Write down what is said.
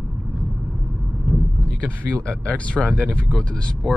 You can feel extra. And then if we go to the sport